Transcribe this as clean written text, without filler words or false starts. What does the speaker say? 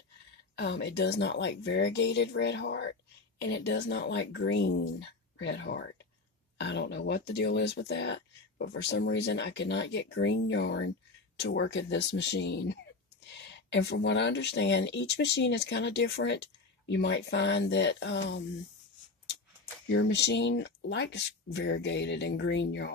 It does not like variegated Red Heart, and it does not like green Red Heart. I don't know what the deal is with that, but for some reason I cannot get green yarn to work at this machine. And from what I understand, each machine is kind of different. You might find that your machine likes variegated and green yarn.